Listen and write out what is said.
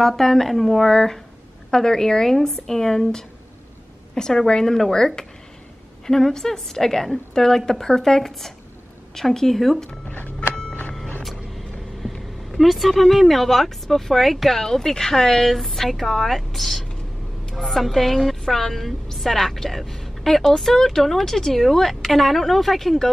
Got them and wore other earrings, and I started wearing them to work, and I'm obsessed again. They're like the perfect chunky hoop. I'm gonna stop at my mailbox before I go because I got something from SetActive. I also don't know what to do, and I don't know if I can go